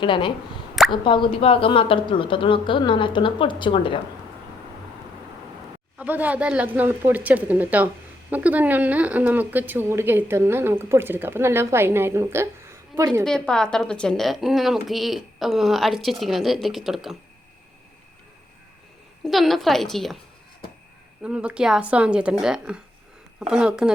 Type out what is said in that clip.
ഇടാനേ പകുതി ഭാഗം മാത്രമേ എടുത്തുള്ളൂ. അത് നമുക്ക് നന്നായിട്ടൊന്ന് പൊടിച്ച് കൊണ്ടുവരാം. അപ്പോൾ അതെല്ലാം നമ്മൾ പൊടിച്ചെടുത്തിട്ടുണ്ട് കേട്ടോ. നമുക്ക് തന്നെ ഒന്ന് നമുക്ക് ചൂട് കയറ്റൊന്ന് നമുക്ക് പൊടിച്ചെടുക്കാം. അപ്പോൾ നല്ല ഫൈനായിട്ട് നമുക്ക് പൊടിഞ്ഞെടുത്ത് പാത്രം വെച്ചിട്ടുണ്ട്. ഇനി നമുക്ക് ഈ അടിച്ച് വെച്ചിരിക്കുന്നത് ഇതിലേക്ക് ഇട്ട് കൊടുക്കാം. ഇതൊന്ന് ഫ്രൈ ചെയ്യാം. നമ്മളിപ്പോൾ ഗ്യാസ് ഓൺ ചെയ്തിട്ടുണ്ട്. അപ്പോൾ നമുക്ക്.